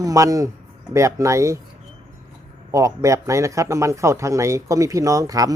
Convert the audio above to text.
มันแบบไหน ออกแบบไหนนะครับ น้ำมันเข้าทางไหน ก็มีพี่น้องถาม